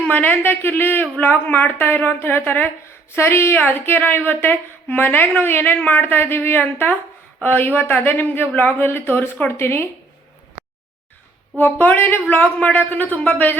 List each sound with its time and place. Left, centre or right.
0.0 s speech: left
11.5 s speech: left
12.5 s speech: left